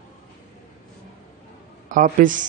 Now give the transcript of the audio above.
आप इस